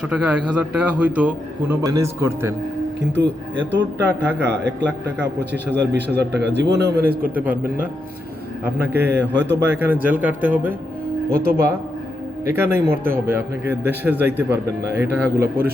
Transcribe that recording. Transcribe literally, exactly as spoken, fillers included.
টাকা, এক হাজার টাকা হয়তো কোনো ম্যানেজ করতেন, কিন্তু এতটা টাকা, এক লাখ টাকা, পঁচিশ হাজার, বিশ হাজার টাকা জীবনেও ম্যানেজ করতে পারবেন না। আপনাকে হয়তো বা এখানে জেল কাটতে হবে অথবা এখানেই মরতে হবে, আপনাকে দেশে যাইতে পারবেন না এই টাকাগুলো।